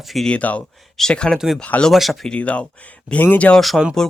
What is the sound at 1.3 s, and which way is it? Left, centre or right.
Speech, centre.